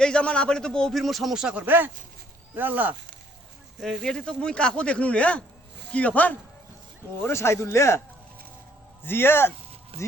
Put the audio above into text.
এই জামা না পাইলে তো বউ ফির মোর সমস্যা করবে। এ আল্লাহ, এটি তো মুই কাকু দেখনু নে, কি ব্যাপার? ওরে সাইদুল্লাহ জিয়া।